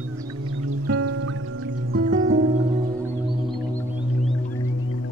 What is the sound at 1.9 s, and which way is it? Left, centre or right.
Music, right.